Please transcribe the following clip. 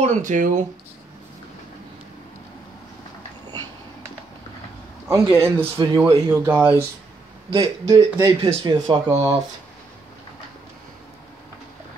Him to. I'm getting this video with you guys. They pissed me the fuck off.